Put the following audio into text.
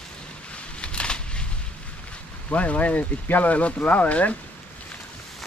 Vaya, vaya, espialo del otro lado, ¿eh?